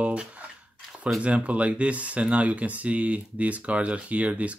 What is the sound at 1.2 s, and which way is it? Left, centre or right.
Speech, right.